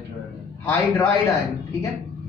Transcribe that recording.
Hydride ion, ठीक है।